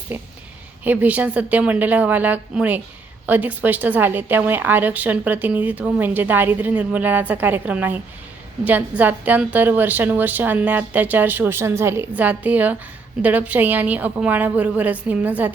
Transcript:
हे भीषण सत्य मंडल अहवालामुळे अधिक स्पष्ट झाले. त्यामुळे आरक्षण, प्रतिनिधित्व म्हणजे दारिद्र्य निर्मूलनाचा कार्यक्रम नाही. जात्यांतर वर्षानुवर्षे अन्याय, अत्याचार, शोषण झाले. जातीय दडपशाही आणि अपमानाबरोबरच निम्न जाती.